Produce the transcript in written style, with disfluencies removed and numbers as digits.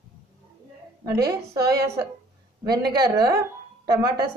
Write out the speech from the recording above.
ನೋಡಿ, soya vinegar, tomato.